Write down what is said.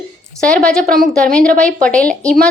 શહેર ભાજપ પ્રમુખ ધર્મેન્દ્રભાઈ પટેલ, ઈમા.